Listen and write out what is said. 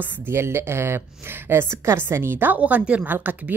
ديال سكر سنيده، وغندير معلقه كبيرة.